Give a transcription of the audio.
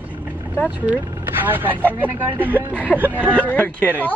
That's rude. All right, guys, we're going to go to the movie theater. I'm kidding.